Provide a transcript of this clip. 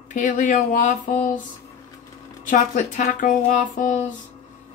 Paleo waffles, chocolate taco waffles.